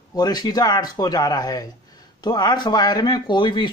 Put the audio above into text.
और ये सीधा अर्थ को जा रहा है। तो अर्थ वायर में कोई भी